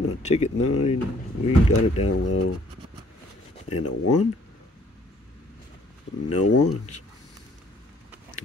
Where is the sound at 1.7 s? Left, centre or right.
Left.